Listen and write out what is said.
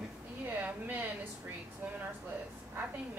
Yeah, men is freaks. Women are sluts. I think.